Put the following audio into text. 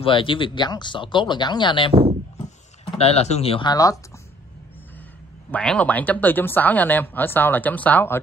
Về chỉ việc gắn sọ cốt là gắn nha anh em. Đây là thương hiệu Hilux. Bản là bản chấm 4.6 nha anh em. Ở sau là chấm 6, ở.